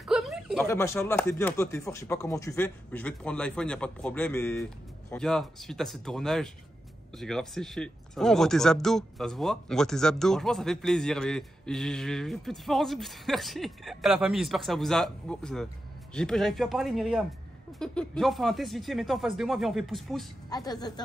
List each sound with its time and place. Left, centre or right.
0.0 s a sound: centre
0.7 s speech: centre
20.4 s a woman's voice: centre